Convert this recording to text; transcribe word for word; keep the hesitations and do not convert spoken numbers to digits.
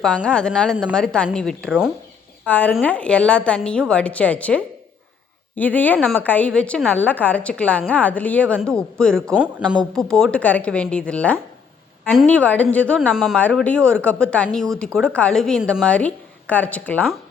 அதனால இந்த மாதிரி தண்ணி விட்டுரும். பாருங்கள், எல்லா தண்ணியும் வடித்தாச்சு. இதையே நம்ம கை வச்சு நல்லா கரைச்சிக்கலாங்க. அதுலேயே வந்து உப்பு இருக்கும், நம்ம உப்பு போட்டு கரைக்க வேண்டியதில்லை. தண்ணி வடிஞ்சதும் நம்ம மறுபடியும் ஒரு கப்பு தண்ணி ஊற்றி கூட கழுவி இந்த மாதிரி கரைச்சிக்கலாம்.